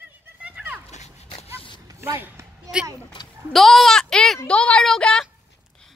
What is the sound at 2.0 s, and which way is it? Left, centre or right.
Speech, right.